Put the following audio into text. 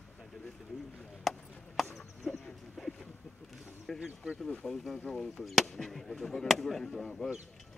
పెట్టదు, పలుకుతా వదులుతుంది. ఒక దెబ్బ గట్టి కొట్టి బస్.